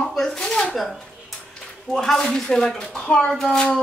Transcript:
But it's kind of like a, well, how would you say, like a cargo?